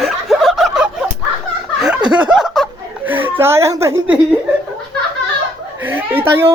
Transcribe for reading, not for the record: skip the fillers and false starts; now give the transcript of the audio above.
Sayang 20. Itayo.